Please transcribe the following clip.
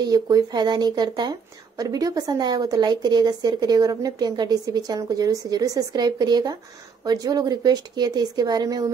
ये कोई फायदा नहीं करता है। और वीडियो पसंद आया हो तो लाइक करिएगा, शेयर करिएगा और अपने प्रियंका DCB channel को जरूर से जरूर सब्सक्राइब करिएगा। और जो लोग रिक्वेस्ट किए थे इसके बारे में।